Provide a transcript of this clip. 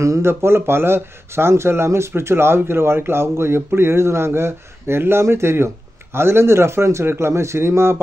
இந்த போல் பல சாங்ஸ் எல்லாமே ஸ்பிரிச்சுவல் ஆவிக்கிற வாழ்க்கையில் அவங்க எப்படி எழுதுனாங்க எல்லாமே தெரியும். அதுலேருந்து ரெஃபரன்ஸ் எடுக்கலாமே. சினிமா.